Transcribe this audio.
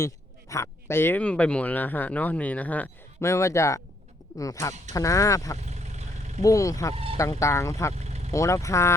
ผักเต็มไปหมดแล้วฮะเนาะนี่นะฮะไม่ว่าจะ ผักคะน้าผัก บุ้งผักต่างๆ ผักโหระพา